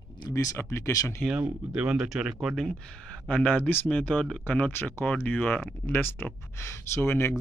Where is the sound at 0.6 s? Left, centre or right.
Left.